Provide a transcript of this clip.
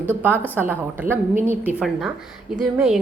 வந்து பாகசாலா ஹோட்டலில் mini tiffin தான். இதுவுமே.